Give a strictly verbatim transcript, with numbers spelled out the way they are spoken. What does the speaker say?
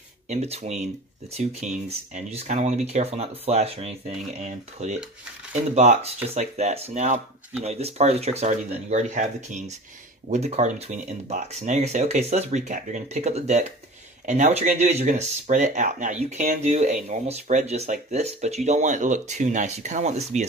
in between the two kings, and you just kinda wanna be careful not to flash or anything, and put it in the box just like that. So now, you know, this part of the trick's already done. You already have the kings with the card in between in the box. So now you're gonna say, okay, so let's recap. You're gonna pick up the deck, and now what you're gonna do is you're gonna spread it out. Now, you can do a normal spread just like this, but you don't want it to look too nice. You kinda want this to be a